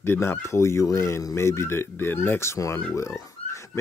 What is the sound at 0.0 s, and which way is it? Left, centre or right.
Speech, left.